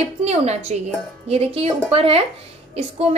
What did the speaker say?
Dip नहीं होना चाहिए। ये देखिए ये ऊपर है, इसको मैं।